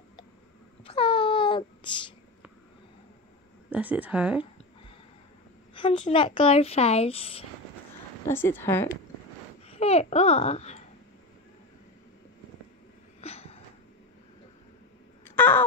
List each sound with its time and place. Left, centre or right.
0.8 s a sound: left
3.7 s speech: centre
5.8 s speech: left
8.3 s a woman's voice: centre
9.7 s speech: left
13.2 s a sound: left
15.2 s crow: centre